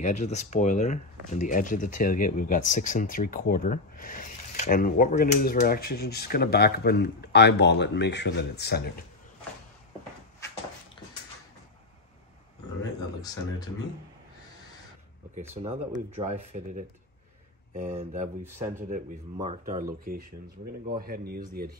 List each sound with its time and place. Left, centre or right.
0.0 s speech: left
13.2 s speech: centre
15.5 s speech: centre
18.4 s speech: centre
19.3 s speech: centre